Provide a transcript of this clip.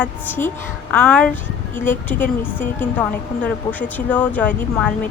যাচ্ছি। আর ইলেকট্রিকের মিস্ত্রি কিন্তু অনেকক্ষণ ধরে বসেছিল। জয়দীপ মাল।